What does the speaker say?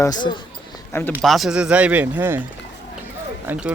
আছে। আমি তো বাসে যে যাইবেন, হ্যাঁ, আমি তো।